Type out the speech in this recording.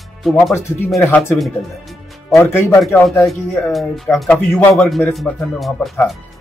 तो वहाँ पर स्थिति मेरे हाथ से भी निकल जाती है। और कई बार क्या होता है कि काफ़ी युवा वर्ग मेरे समर्थन में वहाँ पर था।